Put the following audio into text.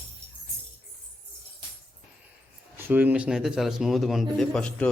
Sewing machine అయితే చాలా స్మూత్గా ఉంటుంది. ఫస్ట్.